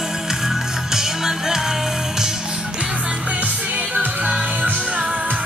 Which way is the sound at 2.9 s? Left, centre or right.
Right.